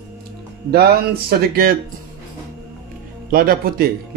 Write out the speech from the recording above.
Dan sedikit lada putih.